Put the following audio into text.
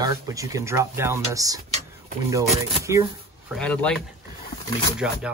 Dark, but you can drop down this window right here for added light, and you can drop down.